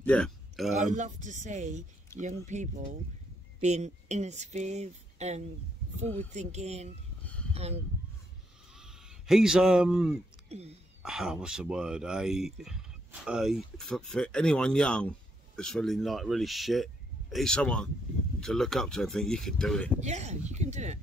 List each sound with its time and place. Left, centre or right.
0.0 s speech: centre
0.7 s speech: right
8.7 s a sound: centre
11.0 s speech: centre
20.0 s speech: right